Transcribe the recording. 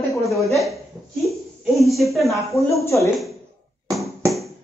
করে দেওয়া যায় কি এই হিসেবটা না করলেও চলে।